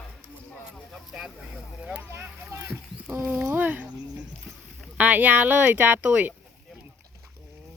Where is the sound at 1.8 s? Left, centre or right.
Centre.